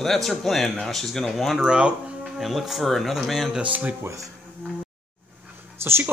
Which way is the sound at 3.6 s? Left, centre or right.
Right.